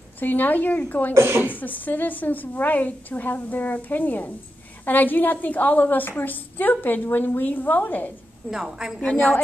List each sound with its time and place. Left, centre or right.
0.2 s a woman's voice: left
1.1 s a woman's voice: right
1.5 s a woman's voice: left
8.5 s a woman's voice: centre